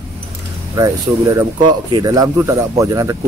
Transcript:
Right, so bila dah buka, okey, dalam tu tak ada apa, jangan takut.